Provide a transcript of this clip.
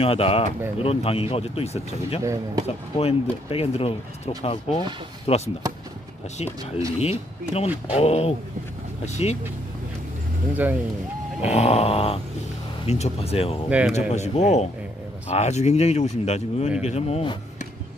중요하다. 네네. 이런 강의가 어제 또 있었죠, 그죠? 네네. 그래서 포핸드, 백핸드로 스트로크하고 들어왔습니다. 다시 발리 키nom은 오 다시 굉장히 와 민첩하세요. 민첩하시고 네, 맞습니다. 아주 굉장히 좋으십니다. 지금 의원님께서 뭐.